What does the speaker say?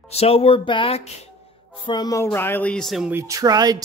So we're back from O'Reilly's and we tried